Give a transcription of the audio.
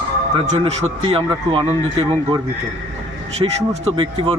তার জন্য সত্যিই আমরা খুব আনন্দিত এবং গর্বিত। সেই সমস্ত ব্যক্তিবর্গ।